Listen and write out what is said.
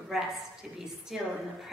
Rest, to be still in the